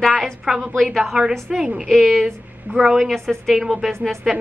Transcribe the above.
That is probably the hardest thing, is growing a sustainable business that